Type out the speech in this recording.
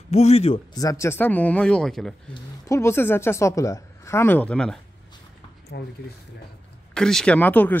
Bu video запчасть dan muammo yo'q, akalar. Pul bo'lsa, запчасть topiladi. Hamma yoqda mana. Oldi крышка lar. Крышка, motor.